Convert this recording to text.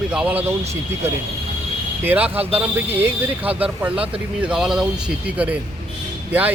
मी गावाला जाऊन शेती करेन. 13 खासदारांपैकी एक जरी खासदार पडला तरी मी गावाला जाऊन शेती करेन. त्या.